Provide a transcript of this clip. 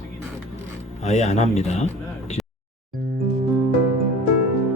아예 안 합니다.